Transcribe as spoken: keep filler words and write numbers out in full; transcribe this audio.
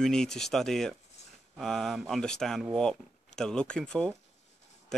Need to study it, um, understand what they're looking for.